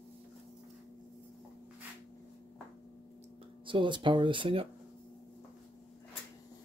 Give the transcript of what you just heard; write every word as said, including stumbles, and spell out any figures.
So let's power this thing up.